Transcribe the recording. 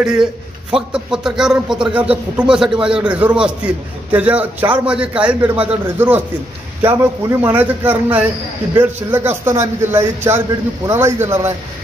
हे फक्त पत्रकार आणि पत्रकारच्या कुटुंबासाठी माझ्याकडे रिझर्व्ह असतील, त्याच्या 4 माझे कायम बेड माझ्याकडे रिझर्व्ह असतील. त्यामुळे कुणी म्हणायचं कारण नाही की बेड शिल्लक असताना आम्ही दिला. हे 4 बेड मी कुणालाही देणार नाही.